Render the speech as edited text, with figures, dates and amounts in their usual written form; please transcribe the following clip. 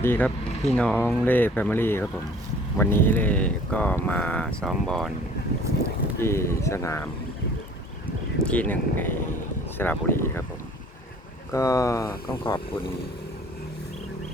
ดีครับพี่น้องเล่แฟมิลี่ครับผม วันนี้เล่ก็มาซ้อมบอล ที่สนาม ที่หนึ่งในสระบุรีครับผม ก็ต้องขอบคุณ